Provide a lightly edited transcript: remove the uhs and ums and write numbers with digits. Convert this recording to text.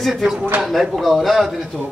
La época dorada, tenés todo.